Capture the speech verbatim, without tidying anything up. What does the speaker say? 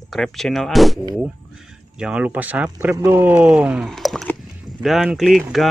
Subscribe channel aku, jangan lupa subscribe dong. Dan klik.